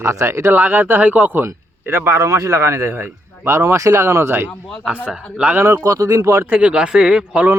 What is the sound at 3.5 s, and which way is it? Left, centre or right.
Speech, right.